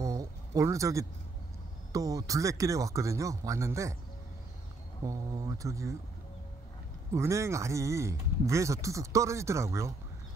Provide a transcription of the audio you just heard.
오늘 저기 또 둘레길에 왔거든요. 왔는데 저기 은행알이 위에서 뚝뚝 떨어지더라고요.